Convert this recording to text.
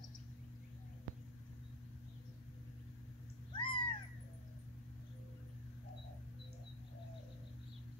(no speech)